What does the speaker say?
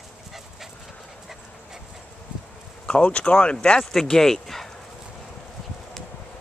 Coach gonna investigate.